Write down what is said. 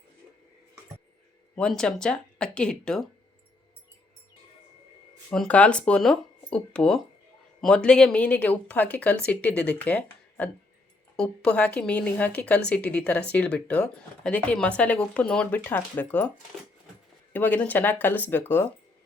1 ಚಮಚ ಅಕ್ಕಿ ಹಿಟ್ಟು, 1/4 ಸ್ಪೂನು ಉಪ್ಪು. ಮೊದಲಿಗೆ ಮೀನಿಗೆ ಉಪ್ಪು ಹಾಕಿ ಕಲಸಿಟ್ಟಿದ್ದಕ್ಕೆ, ಅದು ಉಪ್ಪು ಹಾಕಿ ಮೀನಿಗೆ ಹಾಕಿ ಕಲಸಿಟ್ಟಿದ್ದು ಈ ಥರ ಸೀಳ್ಬಿಟ್ಟು. ಅದಕ್ಕೆ ಮಸಾಲೆಗೆ ಉಪ್ಪು ನೋಡಿಬಿಟ್ಟು ಹಾಕಬೇಕು. ಇವಾಗ ಇದನ್ನು ಚೆನ್ನಾಗಿ ಕಲಿಸ್ಬೇಕು.